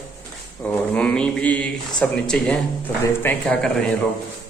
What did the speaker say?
और मम्मी भी सब नीचे ही हैं, तो देखते हैं क्या कर रहे हैं लोग।